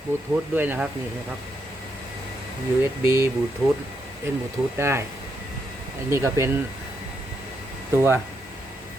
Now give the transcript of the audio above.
บลูทูธด้วยนะครับนี่นะครับ USB บลูทูธเล่นบลูทูธได้ อันนี้ก็เป็น ตัว